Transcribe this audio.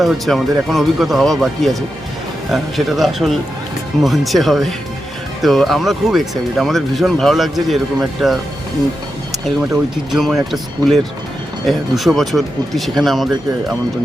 হচ্ছে আমাদের এখন অভিজ্ঞতা হওয়া বাকি আছে, সেটা তো আসল মঞ্চে হবে। তো আমরা খুব এক্সাইটেড, আমাদের ভীষণ ভালো লাগছে যে এরকম একটা ঐতিহ্যময় একটা স্কুলের 200 বছর পূর্তি, সেখানে আমাদেরকে আমন্ত্রণ।